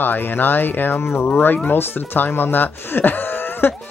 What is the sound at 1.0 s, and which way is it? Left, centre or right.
Speech, left.